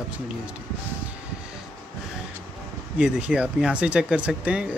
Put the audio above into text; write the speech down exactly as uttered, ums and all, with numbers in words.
D S D. ये देखिए, आप यहाँ से चेक कर सकते हैं।